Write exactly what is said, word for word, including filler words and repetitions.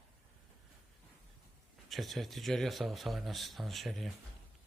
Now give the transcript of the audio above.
Keçək digər yataq otağı ilə sizi tanış eləyim.